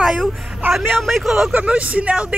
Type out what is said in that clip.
Caiu. A minha mãe colocou meu chinelo.